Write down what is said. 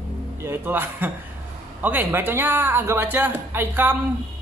Ya itulah. Oke, bacanya anggap aja iCam.